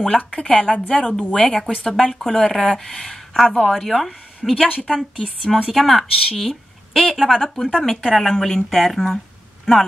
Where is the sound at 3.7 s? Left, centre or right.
Centre.